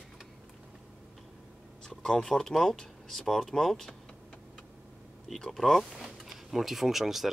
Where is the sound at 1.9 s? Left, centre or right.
Centre.